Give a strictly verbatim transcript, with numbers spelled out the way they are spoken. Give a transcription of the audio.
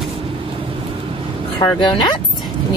Cargo nets.